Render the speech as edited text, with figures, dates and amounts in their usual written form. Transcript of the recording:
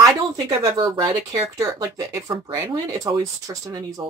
I don't think I've ever read a character like from Branwen. It's always Tristan and Isolde.